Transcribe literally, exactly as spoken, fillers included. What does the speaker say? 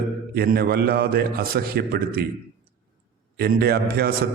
എന്നെ വല്ലാതെ അസഹ്യപ്പെടുത്തി. എന്റെ അഭ്യാസ.